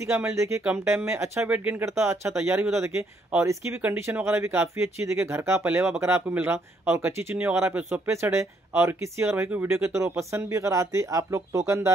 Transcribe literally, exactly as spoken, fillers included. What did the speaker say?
का मेल देखिए कम टाइम में अच्छा वेट गेन करता, अच्छा तैयारी होता देखिए। और इसकी भी कंडीशन वगैरह भी काफ़ी अच्छी है देखिए, घर का पलेवा बकरा आपको मिल रहा और कच्ची चुन्नी वगैरह पे सब पे सड़े। और किसी अगर भाई को वीडियो के थ्रू पसंद भी अगर आते आप लोग टोकन।